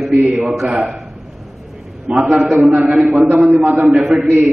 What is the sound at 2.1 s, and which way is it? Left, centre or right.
Speech, centre.